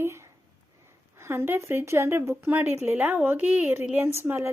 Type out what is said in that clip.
ಅಂದರೆ ಫ್ರಿಜ್ ಅಂದರೆ ಬುಕ್ ಮಾಡಿರಲಿಲ್ಲ, ಹೋಗಿ ರಿಲಯನ್ಸ್ ಮಾಲಲ್ಲಿ.